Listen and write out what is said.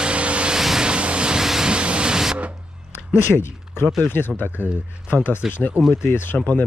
No siedzi. Krople już nie są tak fantastyczne. Umyty jest szamponem.